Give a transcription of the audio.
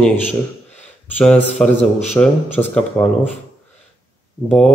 Mniejszych przez faryzeuszy, przez kapłanów, bo